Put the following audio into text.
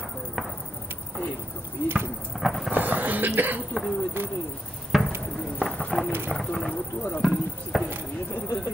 Ho capito, ma mio nipote deve vedere, sono otto ora in psichiatria perché.